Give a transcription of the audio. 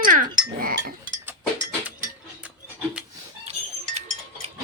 না।